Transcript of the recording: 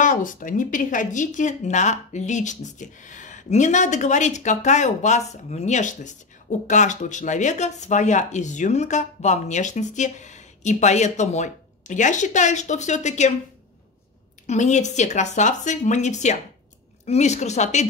Пожалуйста, не переходите на личности. Не надо говорить, какая у вас внешность. У каждого человека своя изюминка во внешности. И поэтому я считаю, что все-таки мы не все красавцы, мы не все мисс красоты.